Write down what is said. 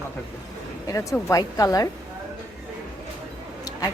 এটা হচ্ছে white colour. আর।